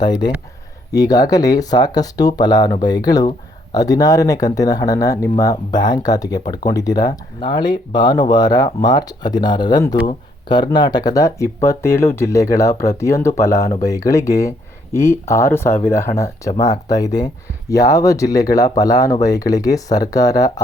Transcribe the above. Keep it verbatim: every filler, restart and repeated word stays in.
ಇದೆ. ಈಗಾಗಲೇ ಸಾಕಷ್ಟು ಫಲಾನುಭವಿಗಳು ಹದಿನಾರನೇ ಕಂತಿನ ಹಣನ ನಿಮ್ಮ ಬ್ಯಾಂಕ್ ಖಾತೆಗೆ ಪಡ್ಕೊಂಡಿದ್ದೀರಾ. ನಾಳೆ ಭಾನುವಾರ ಮಾರ್ಚ್ ಹದಿನಾರರಂದು ಕರ್ನಾಟಕದ ಇಪ್ಪತ್ತೇಳು ಜಿಲ್ಲೆಗಳ ಪ್ರತಿಯೊಂದು ಫಲಾನುಭವಿಗಳಿಗೆ ಈ ಆರು ಸಾವಿರ ಹಣ ಜಮಾ ಆಗ್ತಾ ಇದೆ. ಯಾವ ಜಿಲ್ಲೆಗಳ ಫಲಾನುಭವಿಗಳಿಗೆ ಸರ್ಕಾರ.